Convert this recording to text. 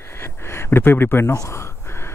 இப்படி போய் இப்படி போயிடணும்.